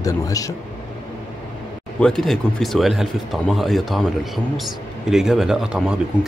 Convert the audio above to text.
وهشة. وأكيد هيكون في سؤال، هل في طعمها أي طعم للحمص؟ الإجابة لا، طعمها بيكون.